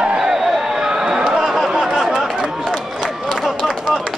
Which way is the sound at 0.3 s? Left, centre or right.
Centre.